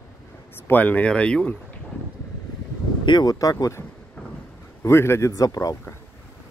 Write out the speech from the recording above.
Спальный район. И вот так вот выглядит заправка.